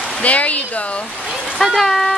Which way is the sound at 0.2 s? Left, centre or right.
Left.